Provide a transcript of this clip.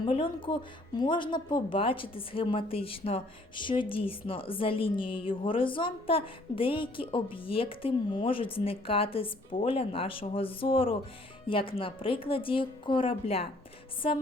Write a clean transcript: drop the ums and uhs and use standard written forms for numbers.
Малюнку можна побачити схематично, що дійсно за лінією горизонта деякі об'єкти можуть зникати з поля нашого зору, як на прикладі корабля. Саме